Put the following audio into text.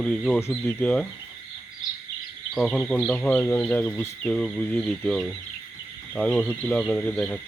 মুরগিকে ওষুধ দিতে হয়, কখন কোনটা প্রয়োজন এটা আগে বুঝতে হবে, বুঝিয়ে দিতে হবে। আমি ওষুধগুলো আপনাদেরকে দেখাচ্ছি।